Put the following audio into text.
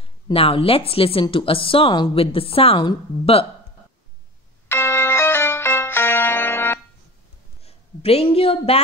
Now let's listen to a song with the sound B. Bring your